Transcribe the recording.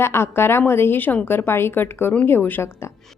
आकारामध्येही shankarpali cut करून घेऊ शकता.